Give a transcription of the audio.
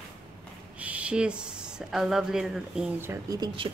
She's a lovely little angel eating chicken.